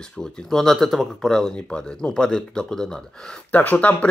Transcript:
Беспилотник. Но он от этого, как правило, не падает. Ну, падает туда, куда надо. Так что там.